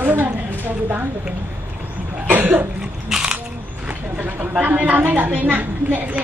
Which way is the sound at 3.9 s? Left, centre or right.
Right.